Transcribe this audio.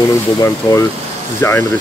Wo man toll sich einrichten.